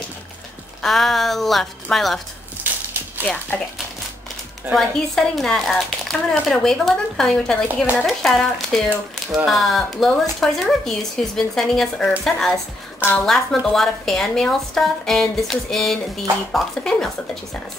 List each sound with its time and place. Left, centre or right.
0.8 s a woman's voice: centre
3.3 s speech: centre
4.7 s a woman's voice: centre